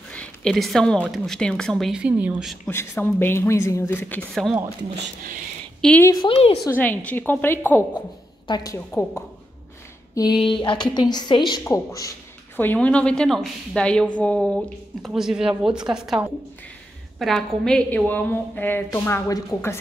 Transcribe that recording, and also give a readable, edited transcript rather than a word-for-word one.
Eles são ótimos. Tem um que são bem fininhos, uns que são bem ruinzinhos. Esses aqui são ótimos. E foi isso, gente. E comprei coco. Tá aqui, ó, coco. E aqui tem 6 cocos. Foi R$ 1,99. Daí eu vou, inclusive, já vou descascar um pra comer. Eu amo tomar água de coco.